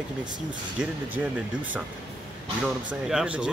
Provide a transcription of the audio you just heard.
Making excuses. Get in the gym and do something. You know what I'm saying? Yeah, Get in the gym.